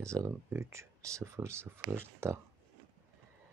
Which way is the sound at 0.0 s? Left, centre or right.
Right.